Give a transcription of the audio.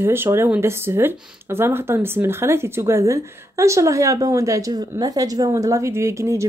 Ccɣel awen-d-teshel. Zeɛma xaṭer msemen xalat yettugaden. Ncallah ya Rebbi awen-d-teɛǧeb, ma teɛǧeb-awen-d la vidéo-agi.